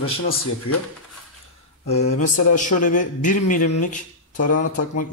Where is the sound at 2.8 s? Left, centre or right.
Left.